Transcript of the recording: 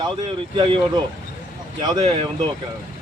ಯಾವುದೇ ರೀತಿಯಾಗಿ ಅವರು ಯಾವುದೇ ಒಂದು.